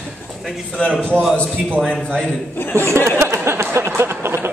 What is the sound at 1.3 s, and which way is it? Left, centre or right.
Speech, left.